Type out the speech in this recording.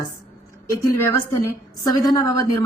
येथील व्यवस्थेने संविधानाबाबत निर्माण.